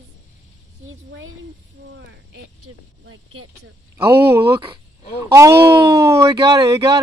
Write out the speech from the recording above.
He's waiting for it to, like, get to. Oh, look. Oh, I got it, I got it.